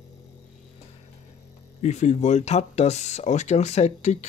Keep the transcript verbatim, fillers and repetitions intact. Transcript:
Wie viel Volt hat das ausgangsseitig?